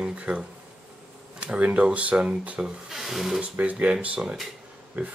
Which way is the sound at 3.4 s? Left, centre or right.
Right.